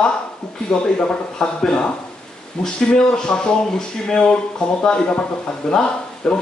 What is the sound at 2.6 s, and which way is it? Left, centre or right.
A man's voice, left.